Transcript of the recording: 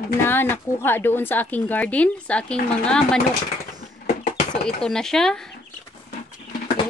Na nakuha doon sa aking garden, sa aking mga manok. So ito na siya.